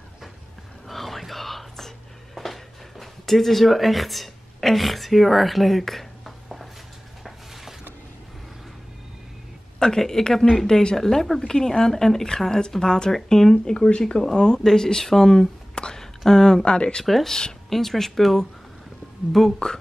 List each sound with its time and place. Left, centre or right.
0.8 s whispering: centre
2.3 s a sound: centre
9.8 s speech: centre
10.7 s speech: left
11.0 s speech: centre
13.7 s speech: left
14.6 s speech: centre
15.7 s a sound: left
16.3 s speech: centre
16.6 s speech: left
17.0 s speech: centre
17.3 s speech: left
17.6 s speech: centre
19.4 s speech: centre